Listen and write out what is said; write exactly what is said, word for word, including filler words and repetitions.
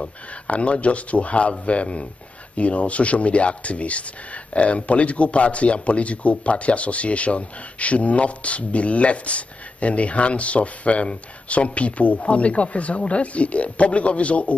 And not just to have, um, you know, social media activists. Um, political party and political party association should not be left in the hands of um, some people who... Public office holders. Public office.